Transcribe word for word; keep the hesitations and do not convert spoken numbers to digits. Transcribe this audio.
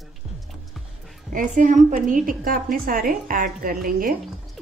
ऐसे हम पनीर टिक्का अपने सारे ऐड कर लेंगे।